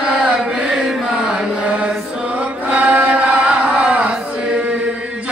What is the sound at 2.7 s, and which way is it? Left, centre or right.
Chant, right.